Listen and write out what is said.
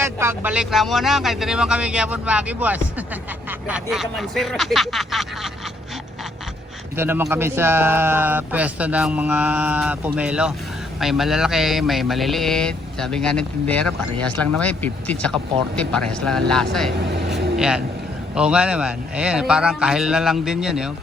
Pagbalik na mo na, kay diri man kami gyapon magibuas. Grabe ka man, sir. Dito naman kami sa pwesto ng mga pomelo. May malalaki, may maliliit. Sabi nga ng tindera, parehas lang naman eh. 50 tsaka 40, parehas lang ang lasa eh. Ayan. Oo nga naman. Ayan, parang kahil na lang din yan eh.